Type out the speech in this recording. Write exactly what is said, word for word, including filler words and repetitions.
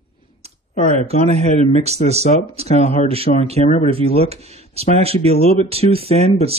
All right, I've gone ahead and mixed this up. It's kind of hard to show on camera, but if you look, this might actually be a little bit too thin, but